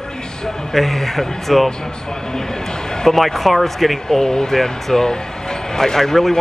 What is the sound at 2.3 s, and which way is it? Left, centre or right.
Speech, left.